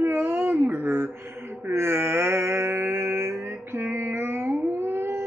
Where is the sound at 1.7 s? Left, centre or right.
Right.